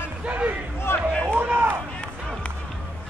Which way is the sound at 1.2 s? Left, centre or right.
Right.